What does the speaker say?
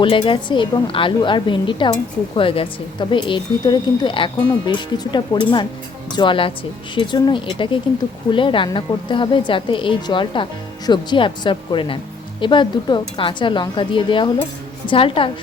গলে গেছে এবং আলু আর ভেন্ডিটাও কুক হয়ে গেছে। তবে এর ভিতরে কিন্তু এখনও বেশ কিছুটা পরিমাণ জল আছে, সেজন্য এটাকে কিন্তু খুলে রান্না করতে হবে যাতে এই জলটা সবজি অ্যাবজর্ব করে নেয়। এবার দুটো কাঁচা লঙ্কা দিয়ে দেওয়া হলো। ঝালটা।